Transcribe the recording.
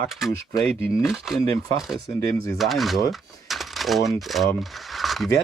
Bluish Gray, die nicht in dem Fach ist, in dem sie sein soll. Und die werde